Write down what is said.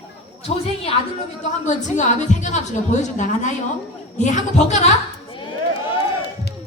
조생이 아들놈이 또 한번 증거 아들 생각합시다 보여준다 하나요? 예, 한번 볼까라?